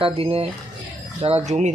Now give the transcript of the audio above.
দিনে যারা জমি।